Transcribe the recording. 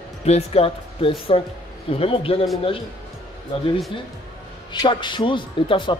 PS4, PS5, c'est vraiment bien aménagé. La vérité, chaque chose est à sa